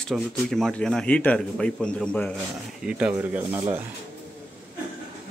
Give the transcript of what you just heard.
Next வந்து தூக்கி மாட்டிட்டு, ஏன்னா ஹீட்டாக இருக்குது, பைப் வந்து ரொம்ப ஹீட்டாக இருக்குது, அதனால்.